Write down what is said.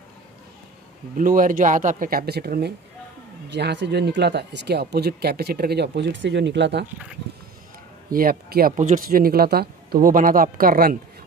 Blue wire जो आया था आपका कैपेसिटर में, जहाँ से जो निकला था, इसके अपोजिट कैपेसिटर के जो अपोजिट से जो निकला था, ये आपके अपोजिट से जो निकला था, तो वो बना था आपका रन।